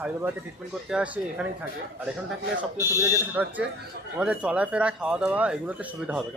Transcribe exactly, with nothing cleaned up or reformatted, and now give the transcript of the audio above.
হায়দ্রাবাদে ট্রিটমেন্ট করতে আসে, এখানেই থাকে। আর এখানে থাকলে সবথেকে সুবিধা যেটা, সেটা হচ্ছে তোমাদের চলাফেরা, খাওয়া দাওয়া এগুলোতে সুবিধা হবে।